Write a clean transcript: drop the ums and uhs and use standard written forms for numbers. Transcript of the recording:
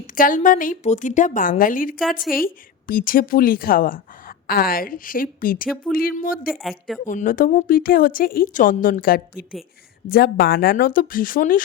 শীতকাল মানেই প্রতিটা বাঙালির কাছেই পিঠে পুলি খাওয়া। আর সেই পিঠে পুলির মধ্যে একটা অন্যতম পিঠে হচ্ছে এই চন্দন কাঠ পিঠে, যা বানানো তো ভীষণই।